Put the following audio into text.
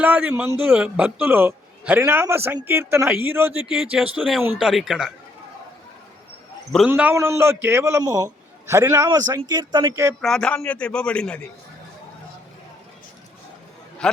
వేలాది మంది భక్తులు హరినామ సంకీర్తన ఈ రోజుకి చేస్తూనే ఉంటారు. ఇక్కడ బృందావనంలో కేవలము హరినామ సంకీర్తనకే ప్రాధాన్యత ఇవ్వబడినది.